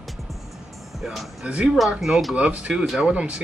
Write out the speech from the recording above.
Yeah. Does he rock no gloves too? Is that what I'm seeing?